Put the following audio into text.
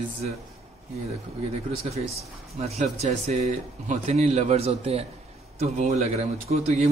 ये देखो, ये देखो इसका फेस, मतलब जैसे होते नहीं लवर्स होते हैं, तो वो लग रहा है मुझको। तो ये।